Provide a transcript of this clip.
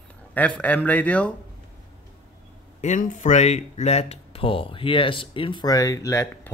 FM radio, infrared port. Here is infrared port.